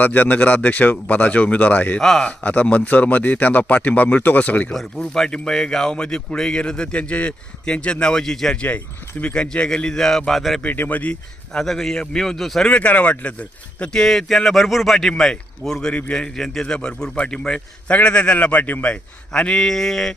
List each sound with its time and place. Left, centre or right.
0.0 s a man's voice: left
2.0 s speech: centre
2.4 s a man's voice: left
4.7 s speech: centre
10.6 s a man's voice: left
11.5 s speech: centre
12.6 s speech: centre
15.9 s a man's voice: centre
19.3 s speech: centre